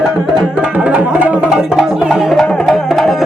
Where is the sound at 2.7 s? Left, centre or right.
Centre.